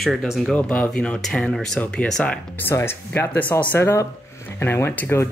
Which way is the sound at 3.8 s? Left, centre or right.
Left.